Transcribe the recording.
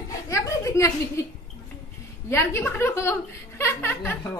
Everything আমি। ইয়ার্কি মারো।